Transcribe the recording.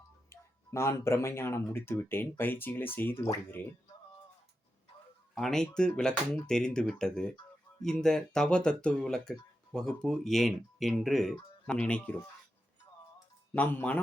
நான் பிரம்மஞானம் முடித்துவிட்டேன், பயிற்சிகளை செய்து வருகிறேன், அனைத்து விளக்கமும் தெரிந்துவிட்டது, இந்த தவ தத்துவ விளக்க வகுப்பு ஏன் என்று நாம் நினைக்கிறோம். நம் மனம்.